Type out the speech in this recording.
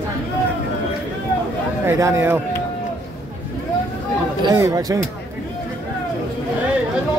Hey Daniel. Hey, Maxime.